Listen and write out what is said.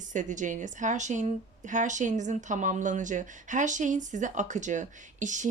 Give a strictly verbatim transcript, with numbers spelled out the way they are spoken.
Hissedeceğiniz, her şeyin her şeyinizin tamamlanacağı, her şeyin size akacağı, işin.